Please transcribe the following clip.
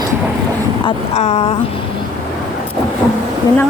At yun na.